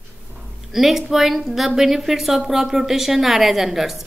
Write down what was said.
Next point, the benefits of crop rotation are as under.